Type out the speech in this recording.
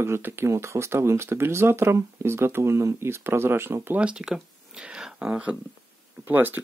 Также таким вот хвостовым стабилизатором, изготовленным из прозрачного пластика. Пластик